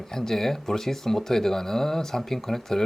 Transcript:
현재 브러시리스 모터에 들어가는 3핀 커넥터를